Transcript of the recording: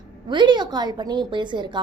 Video call பண்ணி பேசியிருக்காங்க.